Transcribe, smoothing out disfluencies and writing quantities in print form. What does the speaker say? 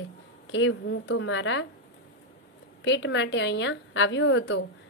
કે હું તો મારા પેટ માટે અહીંયા આવ્યો હતો.